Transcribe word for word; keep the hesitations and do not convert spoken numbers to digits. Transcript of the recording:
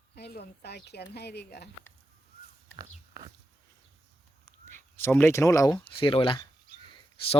ให้หลวงตาเขียนให้ดีกว่า សុំលេខឆ្នូលអូសៀតអុយឡា។